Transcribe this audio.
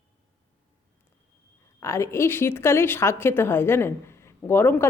আর এই শীতকালেই শাক খেতে হয় জানেন, গরমকালে।